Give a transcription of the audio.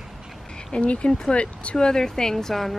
And you can put two other things on.